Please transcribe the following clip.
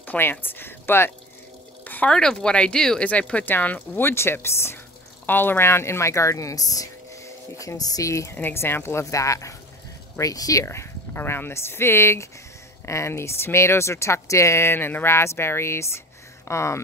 Plants. But part of what I do is I put down wood chips all around in my gardens. You can see an example of that right here around this fig, and these tomatoes are tucked in, and the raspberries.